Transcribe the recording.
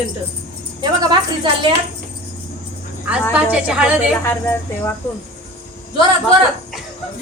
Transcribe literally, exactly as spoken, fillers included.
हे बघा, भाकरी चालल्या. आज भाच्याची हळद आहे. वाकून. जोरात जोरात.